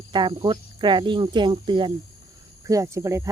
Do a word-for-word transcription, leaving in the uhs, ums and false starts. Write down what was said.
ตามกดกระดิ่งแจ้งเตือน เพื่อสิบ่พลาด